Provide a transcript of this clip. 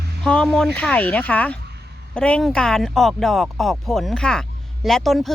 ฮอร์โมนไข่นะคะ เร่งการออกดอกออกผลค่ะ และต้นพื